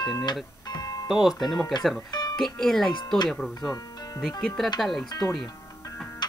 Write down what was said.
Todos tenemos que hacernos. ¿Qué es la historia, profesor? ¿De qué trata la historia?